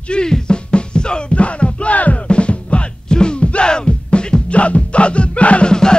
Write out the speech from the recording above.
Cheese served on a platter, but to them it just doesn't matter.